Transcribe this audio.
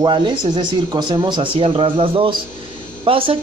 Iguales, es decir, cosemos así al ras las dos. Pasa.